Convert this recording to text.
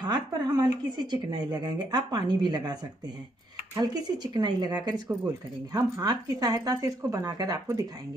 हाथ पर हम हल्की सी चिकनाई लगाएंगे, आप पानी भी लगा सकते हैं। हल्की सी चिकनाई लगाकर इसको गोल करेंगे। हम हाथ की सहायता से इसको बनाकर आपको दिखाएंगे।